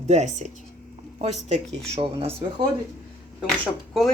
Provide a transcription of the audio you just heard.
10. Ось такий шов у нас виходить. Тому що коли